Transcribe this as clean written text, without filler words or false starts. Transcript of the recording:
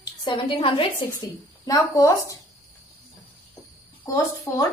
1760. Now cost for